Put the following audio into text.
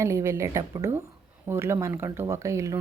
వెళ్ళేటప్పుడు ఊర్లో మనకంటూ ఒక ఇల్లు.